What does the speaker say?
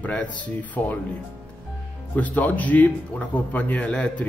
Prezzi folli. Quest'oggi una compagnia elettrica.